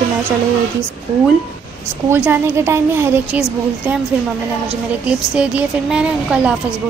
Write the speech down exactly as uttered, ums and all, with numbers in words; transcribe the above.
मैं चले गई थी स्कूल। स्कूल जाने के टाइम ही हर एक चीज़ भूलते हैं। फिर मम्मी ने मुझे मेरे क्लिप्स दे दिए, फिर मैंने उनको अल्लाह हाफ़िज़ बोला।